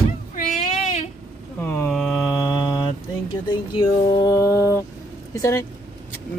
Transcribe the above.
Siyempre. Ah, thank you, thank you. Isa na.